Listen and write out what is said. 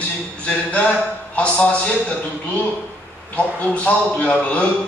Üzerinde hassasiyetle durduğu toplumsal duyarlılık.